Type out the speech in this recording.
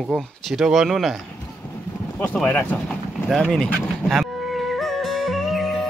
छिटो गर्नु न। कस्तो भइरहेको छ? दामी नि।